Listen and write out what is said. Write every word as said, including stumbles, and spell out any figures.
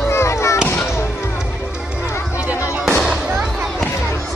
Ide nagyon.